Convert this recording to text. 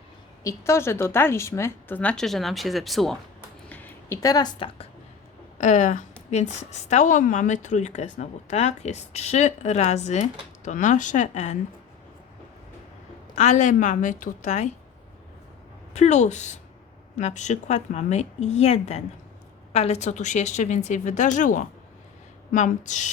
I to, że dodaliśmy, to znaczy, że nam się zepsuło. I teraz tak. Więc stałą mamy trójkę znowu, tak? Jest 3 razy to nasze n. Ale mamy tutaj plus. Na przykład mamy 1. Ale co tu się jeszcze więcej wydarzyło? Mam 3.